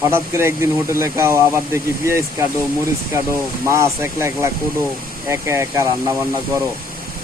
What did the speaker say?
হঠাৎ করে একদিন হোটেলে খাও, আবার দেখি পেঁয়াজ কাটো, মরিচ কাটো, মাছ একলা একলা কোটো, একা একা রান্না বান্না করো।